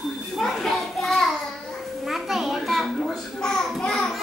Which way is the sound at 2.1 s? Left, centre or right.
Centre.